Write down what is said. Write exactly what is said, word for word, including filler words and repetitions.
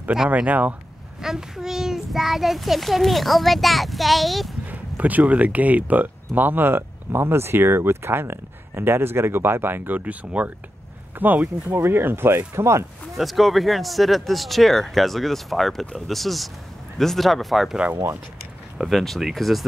But not right now. I'm please, Dada, to put me over that gate. Put you over the gate, but Mama, Mama's here with Kylan, and Dada's gotta go bye-bye and go do some work. Come on, we can come over here and play. Come on, let's go over here and sit at this chair. Guys, look at this fire pit though. This is, this is the type of fire pit I want eventually, because it's